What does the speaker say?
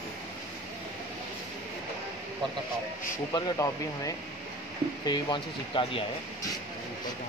ऊपर का टॉप भी हमें फेविबॉन्ड से चिपका दिया है। ऊपर का।